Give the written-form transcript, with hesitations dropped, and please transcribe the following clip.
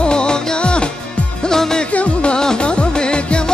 Romnja, na mekela, na mekela.